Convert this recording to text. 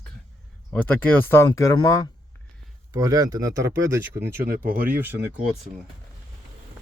Ось такий ось стан керма. Погляньте на торпедочку, нічого не погорівше, не коцане.